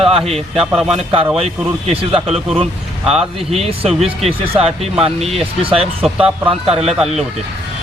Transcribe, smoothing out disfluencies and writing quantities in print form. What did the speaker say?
आहे त्याप्रमाणे कारवाई करून केसेस दाखल करून आज ही 26 केसेससाठी माननीय SP साहेब स्वतः प्रांत कार्यालयात आलेले होते.